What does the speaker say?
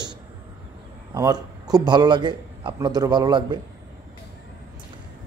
আমার খুব ভালো লাগে, আপনাদেরও ভালো লাগবে।